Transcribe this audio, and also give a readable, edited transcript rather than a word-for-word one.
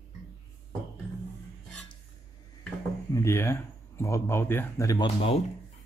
Ini dia baut-baut ya, dari baut-baut.